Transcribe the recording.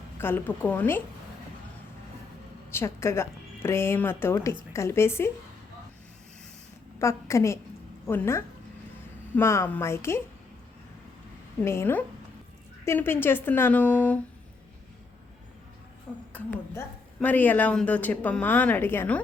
కలుపుకొని చక్కగా ప్రేమతోటి కలిపేసి పక్కనే ఉన్న మా అమ్మాయికి నేను తినిపించేస్తున్నాను. ఒక్క ముద్ద. మరి ఎలా ఉందో చెప్పమ్మా అని అడిగాను.